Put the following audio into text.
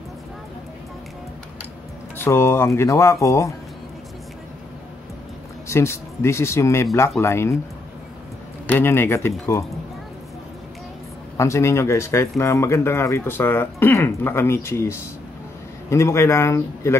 So, ang ginawa ko, since this is yung may black line, yan yung negative ko. Pansinin nyo guys, kahit na maganda nga rito sa Nakamichi is, hindi mo kailangan ilagay.